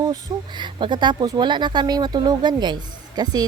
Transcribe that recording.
So, pagkatapos wala na kaming matulugan, guys. Kasi